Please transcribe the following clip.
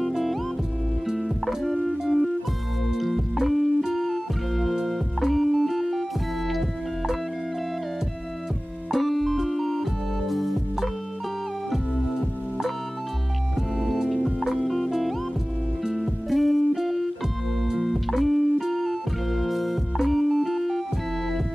(no speech)